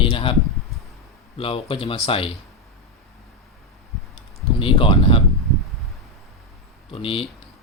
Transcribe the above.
นี้นะครับ เราก็จะมาใส่ ตรงนี้ก่อนนะครับ ตัวนี้